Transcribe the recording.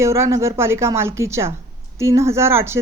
गेवरा नगरपालिका मालकीच्या 3800.